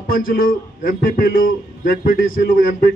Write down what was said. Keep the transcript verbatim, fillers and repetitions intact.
సర్పంచులు, ఎంపీపీలు, జెడ్పీటీసీలు, ఎంపీ.